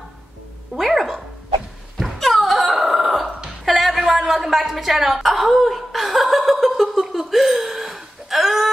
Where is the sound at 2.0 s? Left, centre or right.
Centre.